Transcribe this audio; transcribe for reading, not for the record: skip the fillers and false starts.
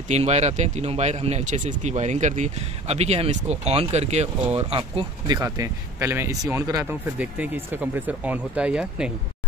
तीन वायर आते हैं, तीनों वायर हमने अच्छे से इसकी वायरिंग कर दी। अभी क्या हम इसको ऑन करके और आपको दिखाते हैं। पहले मैं इसे ऑन कराता हूँ, फिर देखते हैं कि इसका कंप्रेसर ऑन होता है या नहीं।